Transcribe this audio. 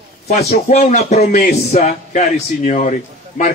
Faccio qua una promessa, cari signori.